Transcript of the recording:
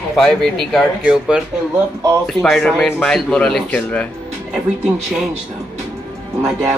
580 card के ऊपर Spiderman miles Morales चल रहा है। Everything changed though when my dad.